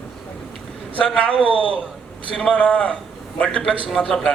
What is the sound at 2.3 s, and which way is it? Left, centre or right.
Speech, left.